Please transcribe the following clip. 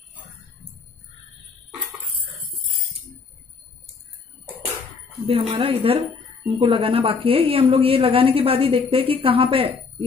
अभी हमारा इधर हमको लगाना बाकी है। ये हम लोग ये लगाने के बाद ही देखते हैं कि कहाँ पे।